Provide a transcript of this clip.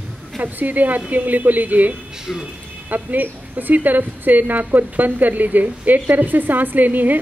अब सीधे हाथ की उंगली को लीजिए, अपने उसी तरफ से नाक को बंद कर लीजिए। एक तरफ से सांस लेनी है।